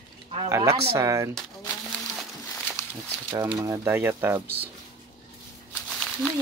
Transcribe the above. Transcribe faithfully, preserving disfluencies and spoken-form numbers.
Alaxan. At saka mga Diatabs.